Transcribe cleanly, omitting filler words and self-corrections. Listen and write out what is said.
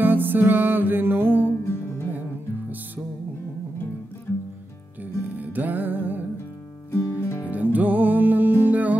Platser aldrig någon människa såg. Du är där i den dånande.